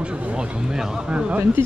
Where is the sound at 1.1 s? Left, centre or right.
Right.